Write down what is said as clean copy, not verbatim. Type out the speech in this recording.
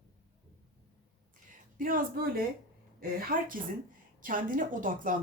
Biraz böyle herkesin kendine odaklandığı.